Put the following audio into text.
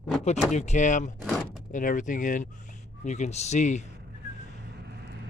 You put your new cam and everything in, you can see.